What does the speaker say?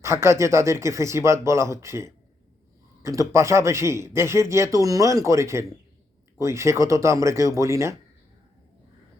থাকাতে তাদেরকে ফেসিবাদ বলা হচ্ছে, কিন্তু পাশাপাশি দেশের যে এত উন্নয়ন করেছেন, কই সে কথা তো আমরা কেউ বলি না।